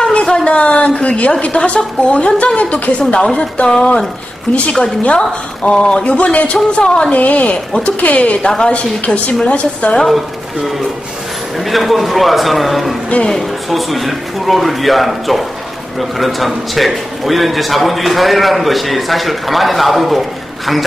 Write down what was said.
에 관한 그 이야기도 하셨고 현장에 또 계속 나오셨던 분이시거든요. 요번에 총선에 어떻게 나가실 결심을 하셨어요? MB 정권 들어와서는 네. 소수 1%를 위한 쪽 그런 정책, 오히려 이제 자본주의 사회라는 것이 사실 가만히 놔둬도 강자.